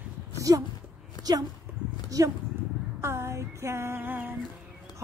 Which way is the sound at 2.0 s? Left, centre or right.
Right.